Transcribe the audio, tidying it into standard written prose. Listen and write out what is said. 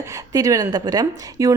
Thiruvananthapuram.